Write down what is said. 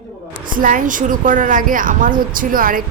Saline শুরু করার আগে আমার হচ্ছিল আরেক।